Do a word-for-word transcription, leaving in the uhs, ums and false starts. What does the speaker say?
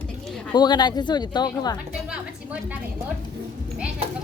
ผู้กระไดที่สู้อยู่โต๊ะคือว่า มันจนว่ามันสิมืดนะแม่มืดแม่ฉัน